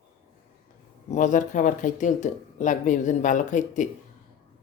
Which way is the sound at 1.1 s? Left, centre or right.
Left.